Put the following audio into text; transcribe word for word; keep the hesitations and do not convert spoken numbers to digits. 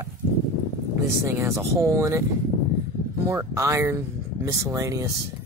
This thing has a hole in it. More iron miscellaneous.